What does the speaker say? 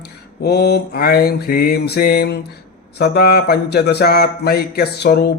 ఓం ఐం హ్రీం శ్రీం సదా పంచదశాత్మైక్యస్వరూప.